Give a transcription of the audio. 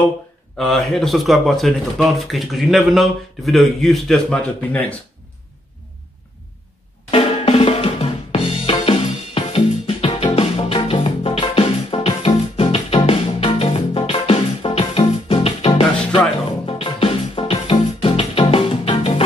Hit the subscribe button, hit the bell notification, because you never know, the video you suggest might just be next. That's strike though.